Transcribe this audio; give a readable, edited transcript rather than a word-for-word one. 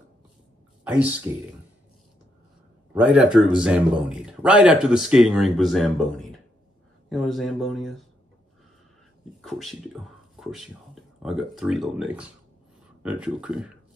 Ice skating. Right after it was Zamboni'd. Right after the skating rink was Zamboni'd. You know what a Zamboni is? Of course you do. Of course you all do. I got three little nicks. That's okay.